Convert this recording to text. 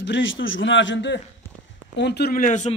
Birinchi tush g'unojinni 14 million so'm.